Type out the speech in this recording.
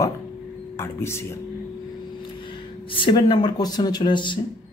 RbCl। 7 নম্বর কোশ্চেনে চলে আসছে।